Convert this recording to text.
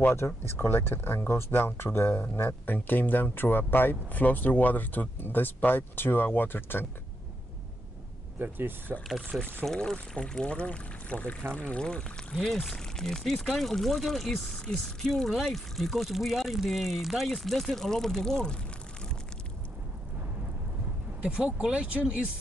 Water is collected and goes down through the net and came down through a pipe, flows the water to this pipe to a water tank. That is a source of water for the coming world. Yes, yes. This kind of water is pure life because we are in the driest desert all over the world. The fog collection is